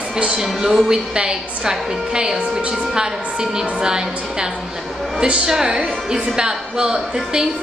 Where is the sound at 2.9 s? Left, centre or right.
Centre.